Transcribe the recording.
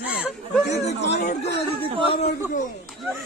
त्यो चाहिँ करोडको हो, त्यो करोडको।